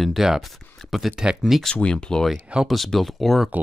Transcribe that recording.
In depth, but the techniques we employ help us build oracles.